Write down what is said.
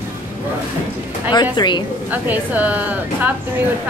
Or three. Okay, so top three would